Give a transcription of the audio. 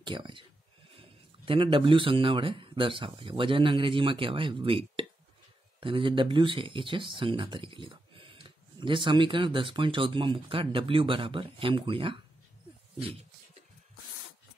કહેવાય છે. તેને ડબલ્યુ સંજ્ઞા વડે દર્શાવાય છે. વજન અંગ્રેજીમાં કહેવાય વેટ. તેને જે ડબલ્યુ છે એ છે સંજ્ઞા તરીકે લીધો. જે સમીકરણ 10.14માં મૂકતા ડબલ્યુ બરાબર એમ ગુણ્યા જી.